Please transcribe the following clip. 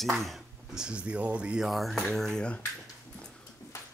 See, this is the old ER area.